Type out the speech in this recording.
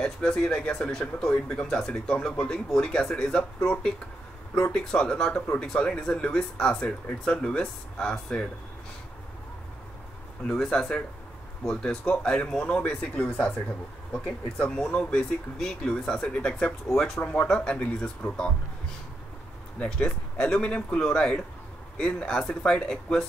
H plus ही रह गया solution में तो it becomes acidic. तो हम लोग बोलते हैं कि boric acid is a protic solvent, not a protic solvent, is a Lewis acid, it's a Lewis acid, Lewis acid बोलते हैं इसको, and monobasic Lewis acid है वो। Okay, it's a monobasic weak Lewis acid, it accepts OH from water and releases proton. Next is aluminium chloride in acidified aqueous.